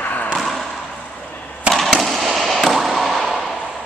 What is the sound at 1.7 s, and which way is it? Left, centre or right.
Fireworks, centre.